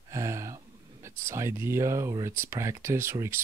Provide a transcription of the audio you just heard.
Its idea or its practice or